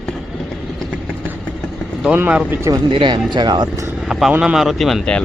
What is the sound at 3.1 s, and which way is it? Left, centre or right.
Speech, right.